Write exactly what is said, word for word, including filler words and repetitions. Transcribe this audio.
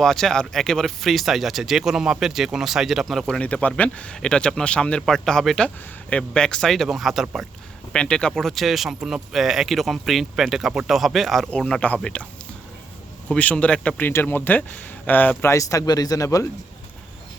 আছে আর একেবারে free size আছে, যে কোনো মাপের যে কোনো সাইজের আপনারা করে নিতে পারবেন। এটা হচ্ছে আপনার সামনের পার্টটা হবে, এটা ব্যাক সাইড এবং হাতার পার্ট। প্যান্টের কাপড় হচ্ছে সম্পূর্ণ একই রকম প্রিন্ট, প্যান্টের কাপড়টাও হবে আর ওড়নাটা হবে এটা খুবই সুন্দর একটা প্রিন্টের মধ্যে। প্রাইস থাকবে রিজনেবল।